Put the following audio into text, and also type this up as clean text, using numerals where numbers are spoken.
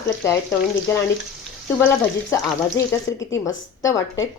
आपल्या तळून घेतलं आणि तुम्हाला भजीचा आवाजही येत असेल, किती मस्त वाटतंय.